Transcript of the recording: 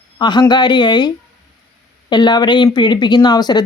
അഹങ്കാരിയായി എല്ലാവരെയും പീഡിപ്പിക്കുന്ന അവസരത്തിൽ.